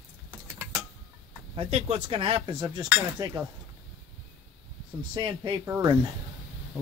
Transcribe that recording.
I think what's going to happen is I'm just going to take some sandpaper and a